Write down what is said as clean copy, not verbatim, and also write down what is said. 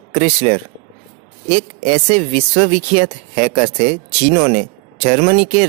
Chrysler एक ऐसे विश्वविख्यात हैकर थे जिन्होंने जर्मनी के